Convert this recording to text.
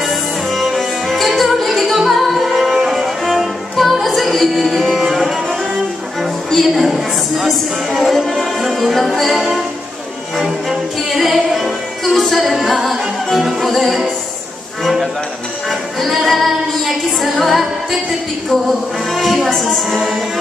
Que trole que tomar para seguir. Y en ese desencuentro con la fe, querés cruzar el mar y no podés. La araña que salvaste te picó, ¿qué vas a hacer?